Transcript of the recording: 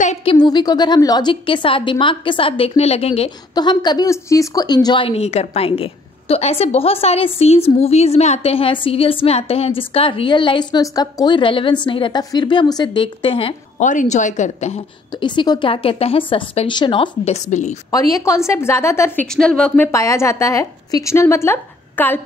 Type की movie को अगर हम लॉजिक के साथ, दिमाग के साथ देखने लगेंगे तो हम कभी उस चीज़ को इंजॉय नहीं कर पाएंगे। तो ऐसे बहुत सारे सीन्स मूवीज़ में आते हैं, सीरियल्स में आते हैं, जिसका रियल लाइफ में उसका कोई रेलेवेंस नहीं रहता, फिर भी हम उसे देखते हैं और इंजॉय करते हैं। तो इसी को क्या कहते हैं, suspension of disbelief. और ये कॉन्सेप्ट ज़्यादातर फिक्शनल वर्क में पाया जाता है। फिक्शनल मतलब काल्पनिक।